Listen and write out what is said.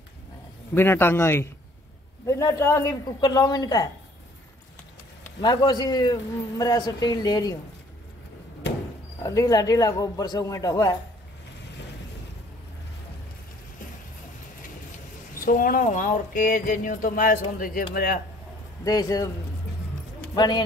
बिना टांगा ही। बिना टांग ही कुकर लाऊं इनका। मैं को सी मेरा स्टील ले रही हूँ। ढीला ढीला गोबर से ढवा है। सोणो हुआ और के जे न्यू तो मैं सोंदी जे मेरा देश बनी।